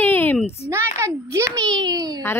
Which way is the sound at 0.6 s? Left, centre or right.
Right.